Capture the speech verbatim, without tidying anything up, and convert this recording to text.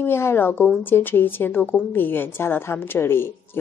因为爱老公，坚持一千多公里远嫁到他们这里。